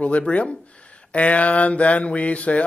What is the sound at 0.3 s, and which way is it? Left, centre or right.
Speech, left.